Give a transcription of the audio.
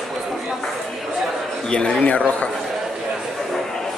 Y en la línea roja.